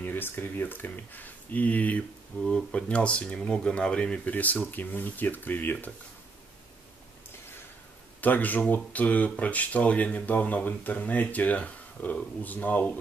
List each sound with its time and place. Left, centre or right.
0.0 s speech: left
8.2 s speech: left